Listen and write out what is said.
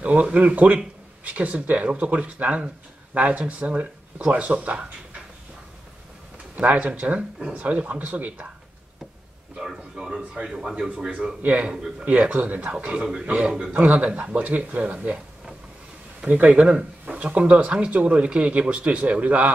를 고립시켰을 때, 로부터 고립시켰을 때 나는 나의 정체성을 구할 수 없다. 나의 정체는 사회적 관계 속에 있다. 나를 구성하는 사회적 환경 속에서 구성된다. 예, 구성된다. 오케이. 형성된다. 예, 형성된다. 뭐 어떻게 구해간대. 그러니까 이거는 조금 더 상식적으로 이렇게 얘기해 볼 수도 있어요. 우리가.